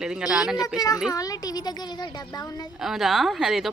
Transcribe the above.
ఇంకా రానని చెప్పేసింది. టీవీ దగ్గర ఏదో డబ్బా ఉన్నది. అదా, అదేదో.